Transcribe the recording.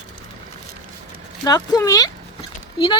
라쿠민? 이런.